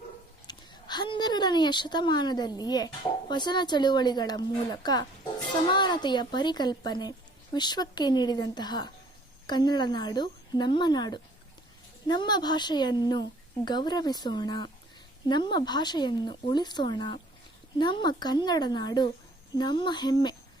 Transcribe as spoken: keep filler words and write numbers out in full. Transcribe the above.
ಹನ್ನೆರಡನೆಯ ಶತಮಾನದಲ್ಲಿಯೇ ವಚನ ಚಳುವಳಿಗಳ ಮೂಲಕ ಸಮಾನತೆಯ ಪರಿಕಲ್ಪನೆ ವಿಶ್ವಕ್ಕೆ ನೀಡಿದಂತಹ ಕನ್ನಡ ನಾಡು ನಮ್ಮ ನಾಡು. ನಮ್ಮ ಭಾಷೆಯನ್ನು ಗೌರವಿಸೋಣ, ನಮ್ಮ ಭಾಷೆಯನ್ನು ಉಳಿಸೋಣ. ನಮ್ಮ ಕನ್ನಡ ನಾಡು ನಮ್ಮ ಹೆಮ್ಮೆ.